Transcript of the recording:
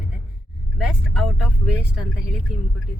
Best out of waste ಅಂತ ಹೇಳಿ theme ಕೊಟ್ಟಿದ್ದಾರೆ.